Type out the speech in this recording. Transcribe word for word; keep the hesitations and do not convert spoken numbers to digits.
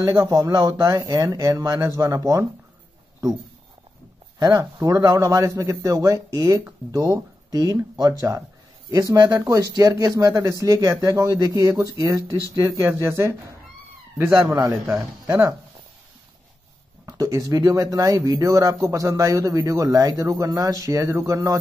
का फॉर्मूला होता है n n minus one upon two, है ना। टोटल राउंड हमारे इसमें कितने हो गए, एक, दो, तीन और चार। इस मेथड को stair case method इसलिए कहते हैं क्योंकि देखिए ये कुछ स्टेयर केस जैसे डिजाइन बना लेता है, है ना। तो इस वीडियो में इतना ही। वीडियो अगर आपको पसंद आई हो तो वीडियो को लाइक जरूर करना, शेयर जरूर करना और।